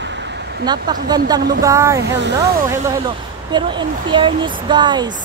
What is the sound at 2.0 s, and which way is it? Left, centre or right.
Speech, right.